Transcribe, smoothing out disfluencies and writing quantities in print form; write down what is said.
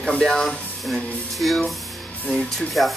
Come down, and then you do 2, and then you do 2 calf.